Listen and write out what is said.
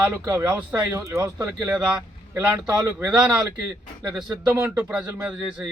తాలూకా వ్యవస్థలకి లేదా ఇలాంటి తాలూకు విధానాలకి లేదా సిద్ధమంటూ ప్రజల మీద చేసే.